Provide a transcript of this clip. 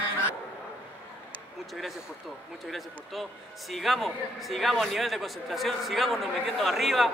Muchas gracias por todo, muchas gracias por todo. Sigamos, sigamos al nivel de concentración, sigámonos metiendo arriba.